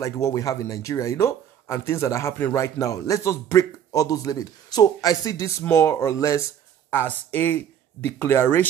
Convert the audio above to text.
Like what we have in Nigeria, and things that are happening right now. Let's just break all those limits. So I see this more or less as a declaration.